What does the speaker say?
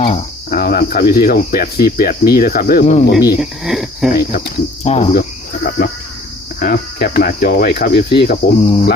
เอานั่นครับ FC ครับ 848 มีเลยครับเด้อ บ่มีให้ครับ ผมอยู่นะครับเนาะ เอาแคปหน้าจอไว้ครับ FC ครับผม